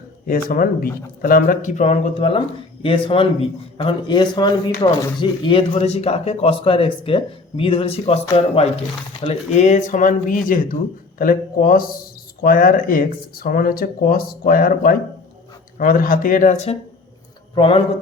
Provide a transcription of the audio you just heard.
এ সমান বি। তাহলে আমরা কি প্রমাণ করতে পারলাম? এ সমান বি। এখন এ সমান বি প্রমাণ করছি। এ ধরেছি কাকে? কস স্কোয়ার এক্সকে। বি ধরেছি কস স্কোয়ার ওয়াইকে। তাহলে এ সমান বি যেহেতু, তাহলে cos square x সমান হচ্ছে cos square Y. আমাদের হাতে এটা আছে। প্রমাণ করতে।